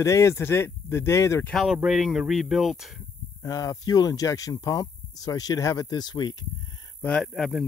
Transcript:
Today is the day they're calibrating the rebuilt fuel injection pump, so I should have it this week. But I've been